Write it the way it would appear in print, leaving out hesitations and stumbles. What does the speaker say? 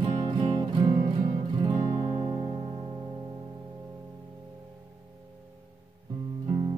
(no speech)